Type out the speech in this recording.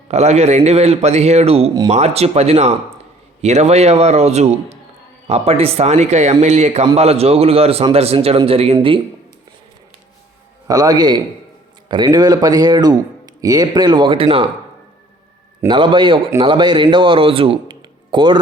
అలాగే 2017 మార్చి 10న 20వ రోజు అప్పటి స్థానిక ఎమ్మెల్యే కంబాల జోగులు గారు సందర్శించడం జరిగింది. అలాగే 2017 ఏప్రిల్ 1న 42వ రోజు కోడి.